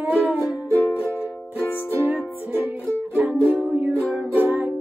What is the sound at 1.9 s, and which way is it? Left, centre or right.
Music, right.